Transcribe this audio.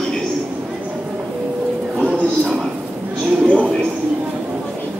です。この列車は10両です。